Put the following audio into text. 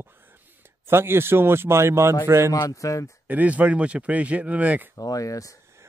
Thank you so much, my man friend. Thank You, man friend. It is very much appreciated, Mick. Oh, yes.